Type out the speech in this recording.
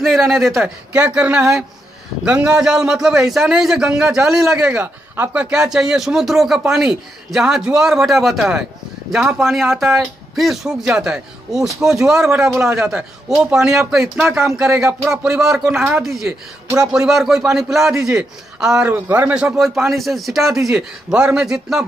नहीं रहने देता है। क्या करना है? गंगा जल मतलब ऐसा नहीं जो गंगा जल ही लगेगा। आपका क्या चाहिए? समुद्रों का पानी, जहाँ ज्वार भटा बता है, जहाँ पानी आता है फिर सूख जाता है, उसको ज्वार भटा बोला जाता है। वो पानी आपका इतना काम करेगा, पूरा परिवार को नहा दीजिए, पूरा परिवार को ही पानी पिला दीजिए और घर में सब वही पानी से छिटा दीजिए। घर में जितना।